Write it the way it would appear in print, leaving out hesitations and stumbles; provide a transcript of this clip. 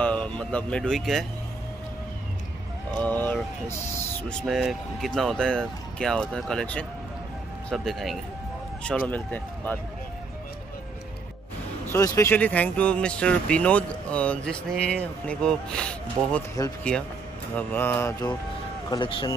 मतलब mid week है और उसमें कितना होता है, क्या होता है कलेक्शन, सब दिखाएंगे। चलो मिलते हैं बाद में। So specially thank to mister Vinod, जिसने अपने को बहुत हेल्प किया जो कलेक्शन।